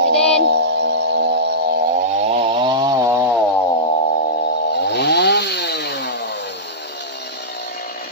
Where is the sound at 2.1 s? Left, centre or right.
Right.